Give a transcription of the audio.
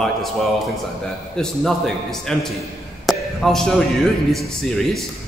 Light as well, things like that. There's nothing, it's empty. I'll show you in this series.